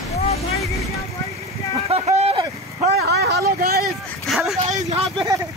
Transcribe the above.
ओ भाई गिर गया, भाई गिर गया। हाय hi hello guys, hello guys, यहाँ पे।